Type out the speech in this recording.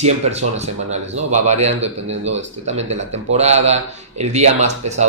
100 personas semanales, ¿no? Va variando dependiendo también de la temporada, el día más pesado.